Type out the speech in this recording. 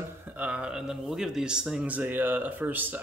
And then we'll give these things a first